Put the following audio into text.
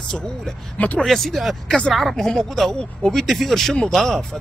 السهولة. ما تروح يا سيدي كاس العرب، ما هو موجود اهو وبيدي فيه قرشين نضاف.